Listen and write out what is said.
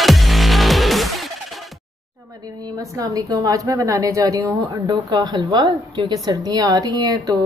अस्सलाम वालेकुम। आज मैं बनाने जा रही हूँ अंडों का हलवा, क्योंकि सर्दियाँ आ रही हैं तो।